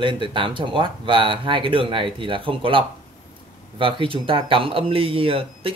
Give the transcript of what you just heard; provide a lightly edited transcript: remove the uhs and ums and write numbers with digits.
Lên tới 800W và hai cái đường này thì là không có lọc. Và khi chúng ta cắm âm ly tích.